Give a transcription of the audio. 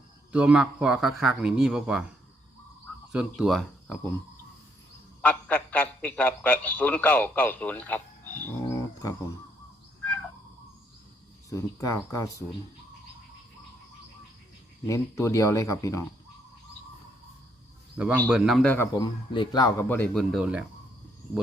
ตัวมักพอคักๆนี่มีบ่พอส่วนตัวครับผม มักคักๆที่ครับก็0990ครับ โอ้ครับผม 0990 เน้นตัวเดียวเลยครับพี่น้อง ระวังเบิ่นน้ำเด้อครับผมเลขเล่ากับบ่ได้เบิ่นโดนแล้ว